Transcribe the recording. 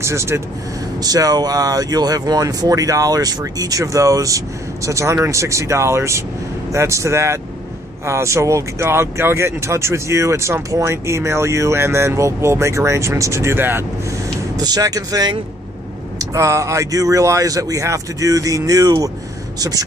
Existed. So you'll have won $40 for each of those. So it's $160. That's to that. So I'll get in touch with you at some point, email you, and then we'll make arrangements to do that. The second thing, I do realize that we have to do the new subscription.